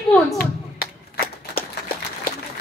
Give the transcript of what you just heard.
Poonch.